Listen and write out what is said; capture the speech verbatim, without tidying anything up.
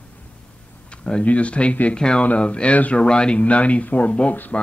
Uh, you just take the account of Ezra writing ninety-four books by